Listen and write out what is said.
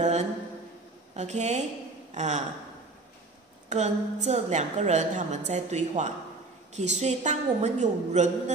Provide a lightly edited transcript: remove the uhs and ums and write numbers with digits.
人，OK 啊，跟这两个人他们在对话。OK，所以当我们有人的。